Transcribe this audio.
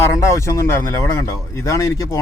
മാറേണ്ട ആവശ്യമൊന്നും ഉണ്ടായിരുന്നില്ല. ഇവിടെ കണ്ടോ, ഇതാണ് എനിക്ക്.